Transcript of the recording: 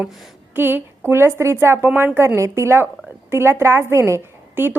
की कुलस्त्रीचा अपमान करणे, तिला त्रास देणे, ती.